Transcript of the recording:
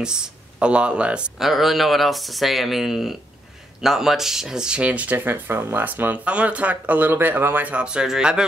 A lot less. I don't really know what else to say. I mean, not much has changed different from last month. I'm going to talk a little bit about my top surgery. I've been